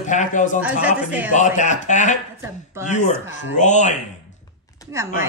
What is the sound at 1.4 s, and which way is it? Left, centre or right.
Speech, left.